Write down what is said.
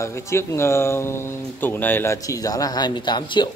Cái chiếc tủ này là trị giá là 28 triệu.